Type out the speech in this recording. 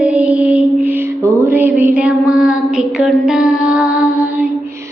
உறைவிடமாக்கிக் கொண்டாய்.